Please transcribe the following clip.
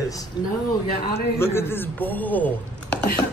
No, get out of here. Look at this bowl.